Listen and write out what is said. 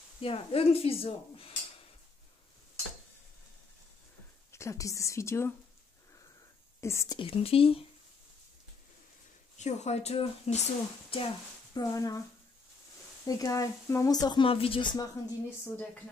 Ja, irgendwie so. Ich glaube, dieses Video ist irgendwie hier heute nicht so der Burner. Egal, man muss auch mal Videos machen, die nicht so der Knaller.